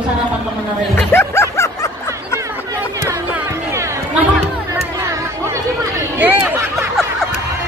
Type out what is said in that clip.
Sarapan temen hari ini. Apa? Oh, ini.